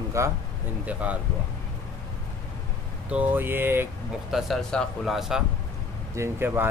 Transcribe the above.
उनका इंतकाल हुआ। तो ये एक मुख्तसर सा खुलासा जिनके बारे।